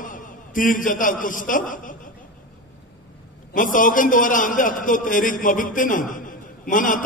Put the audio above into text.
تیر جتا کشتا۔ من سوگند وراں اندے حق دو تحریک مبیتے نا، من عطا